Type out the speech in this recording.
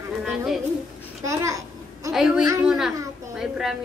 Natin. Pero, Ay, wait muna. Natin. May premyo.